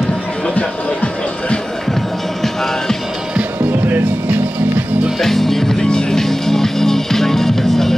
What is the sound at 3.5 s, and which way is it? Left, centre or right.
Music, right.